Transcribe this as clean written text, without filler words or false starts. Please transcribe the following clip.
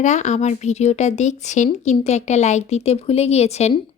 আমার ভিডিওটা দেখছেন কিন্তু একটা লাইক দিতে ভুলে গিয়েছেন,